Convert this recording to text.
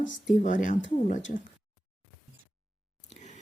D variantı olacaq.